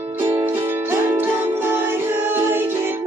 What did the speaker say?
ท่านทั้งหลายเอ๋ยคิด